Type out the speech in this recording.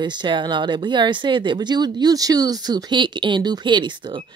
His child and all that, but he already said that. But you choose to pick and do petty stuff.